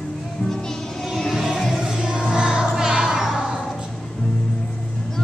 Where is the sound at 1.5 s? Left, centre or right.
Centre.